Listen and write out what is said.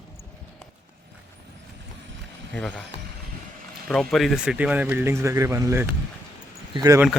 हे बघा, प्रॉपर इथे सिटीमध्ये बिल्डिंग्स वगैरे बनले. इकडे पण.